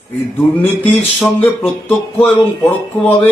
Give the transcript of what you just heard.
এই দুর্নীতির সঙ্গে প্রত্যক্ষ এবং পরোক্ষভাবে।